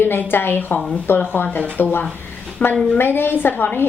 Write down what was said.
อยู่ในใจของตัวละครแต่ละตัว มันไม่ได้สะท้อนให้เห็น